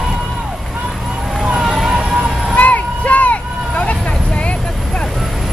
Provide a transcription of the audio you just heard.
Hey, Chad! No, that's not Chad. That's the cousin.